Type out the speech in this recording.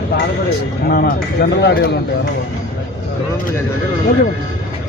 General ఆడియోలు ఉంటాయి.